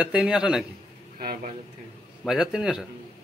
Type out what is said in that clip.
থেকে নিয়ে আসা নাকি? হ্যাঁ, বাজার থেকে। বাজার থেকে নিয়ে আসা।